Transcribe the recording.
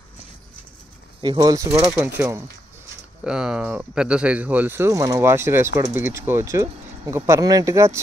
ఈ హోల్స్ కూడా కొంచెం పెద్ద సైజు హోల్స్, మనం వాష్ రైస్ కూడా బిగించుకోవచ్చు. ఇంకా పర్మనెంట్గా.